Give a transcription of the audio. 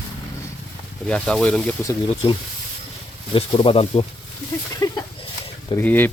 तर ही अशा वैरण घेतो सगळी रचून, ड्रेस कोड बदलतो. तर ही.